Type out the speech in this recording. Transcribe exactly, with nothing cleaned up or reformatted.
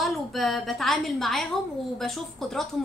وبتعامل معاهم وبشوف قدراتهم.